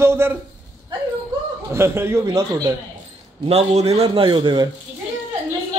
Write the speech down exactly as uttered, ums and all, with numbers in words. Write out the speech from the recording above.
उधर। अरे रुको। यो भी ना छोड़ा ना वो देवर ना यो देवर।